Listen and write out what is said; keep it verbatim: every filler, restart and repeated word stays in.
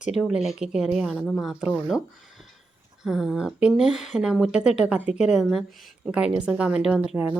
ഇച്ചിരി ഉള്ളിലേക്ക് കയറിയാണെന്ന് മാത്രമേ ഉള്ളൂ. പിന്നെ എന്നാ മുറ്റത്തിട്ട് കത്തിക്കരുതെന്ന് കഴിഞ്ഞ ദിവസം കമൻറ്റ് വന്നിട്ടുണ്ടായിരുന്നു.